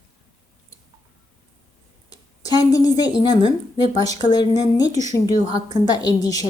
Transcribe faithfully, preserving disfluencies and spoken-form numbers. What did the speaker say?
Kendinize inanın ve başkalarının ne düşündüğü hakkında endişelenmeyin.